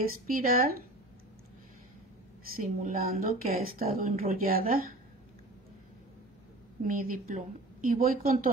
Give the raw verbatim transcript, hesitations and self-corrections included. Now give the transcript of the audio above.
Espiral, simulando que ha estado enrollada mi diploma. Y voy con todo.